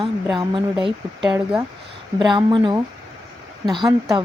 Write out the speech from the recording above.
బ్రాహ్మణుడై పుట్టాడుగా. బ్రాహ్మణో నహంతవ్యః.